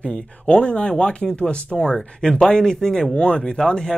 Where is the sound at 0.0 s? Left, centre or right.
Left.